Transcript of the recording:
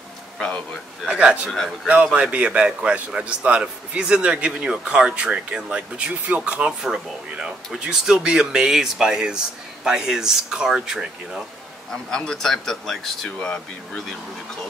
Probably. Yeah, I got you, man. That might be a bad question. I just thought if he's in there giving you a card trick and like, would you feel comfortable, you know? Would you still be amazed by his card trick, you know? I'm the type that likes to be really, really close.